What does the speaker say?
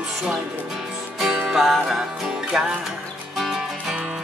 Sueños para jugar.